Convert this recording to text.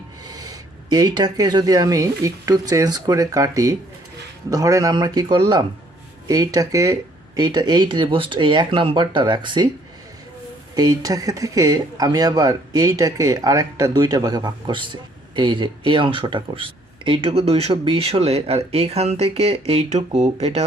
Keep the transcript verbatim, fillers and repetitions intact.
এইটাকে যদি আমি একটু চেঞ্জ করে কাটি, ধরেন আমরা কি করলাম, এইটাকে এইটা এই ত্রিভুজ এই এক নাম্বারটা রাখছি, এইটাকে থেকে আমি আবার এইটাকে আরেকটা দুইটা ভাগে ভাগ করছি, এই যে এই অংশটা করছি, এইটুকু দুইশো বিশ হলে আর এইখান থেকে এইটুকু এটা।